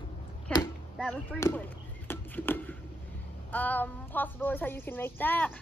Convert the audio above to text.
Okay, that was 320. Possibilities how you can make that.